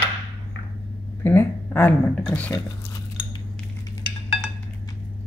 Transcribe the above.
പിന്നെ almond crush ചെയ്ത്.